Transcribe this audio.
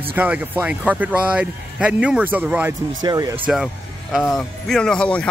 It's kind of like a flying carpet ride. Had numerous other rides in this area, so we don't know how long.